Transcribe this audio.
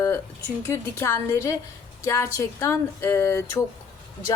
Çünkü dikenleri gerçekten çok.